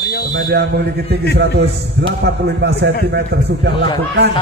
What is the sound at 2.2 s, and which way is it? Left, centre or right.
A man's voice, right.